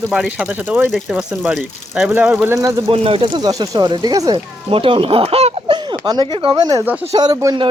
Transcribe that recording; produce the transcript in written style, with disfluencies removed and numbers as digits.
বাড়ির সাথে সাথে ওই দেখতে পাচ্ছেন বাড়ি। তাই বলে আবার বললেন না যে বন্যা ওইটা তো যশোর শহরে, ঠিক আছে? মোটেও না। অনেকে কবে না যশোর শহরে বন্যা।